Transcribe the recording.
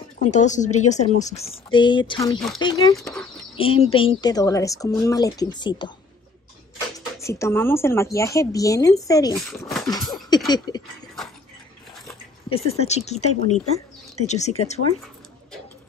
Con todos sus brillos hermosos. De Tommy Hilfiger en $20, como un maletincito. Si tomamos el maquillaje bien en serio. Esta está chiquita y bonita, de Juicy Couture.